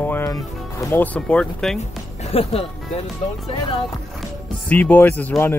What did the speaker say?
And the most important thing, Dennis, don't say that. CBoys is running